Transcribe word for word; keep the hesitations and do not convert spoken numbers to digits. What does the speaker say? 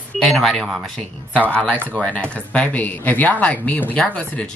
Ain't nobody on my machine. So I like to go at night because, baby, if y'all like me, when y'all go to the gym,